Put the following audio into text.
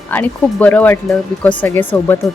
आणि खूप बरं वाटलं because सगळे सोबत होते.